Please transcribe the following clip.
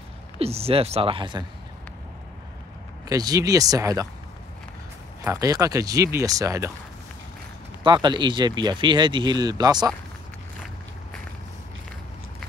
بزاف صراحة، كتجيب لي السعادة حقيقة، كتجيب لي السعادة، الطاقة الإيجابية في هذه البلاصة.